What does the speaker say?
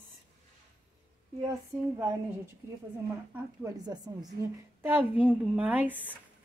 E assim vai, né, gente? Eu queria fazer uma atualizaçãozinha. Tá vindo mais.